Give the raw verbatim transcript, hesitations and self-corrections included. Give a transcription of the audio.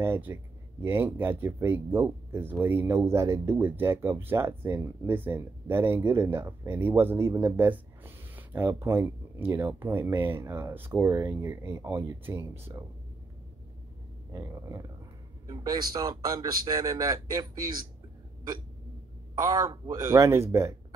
Magic. You ain't got your fake GOAT, because what he knows how to do is jack up shots, and listen, that ain't good enough. And he wasn't even the best uh, point, you know, point man uh, scorer in your in, on your team. So, anyway, you know. And based on understanding that if these the, are uh, run this back.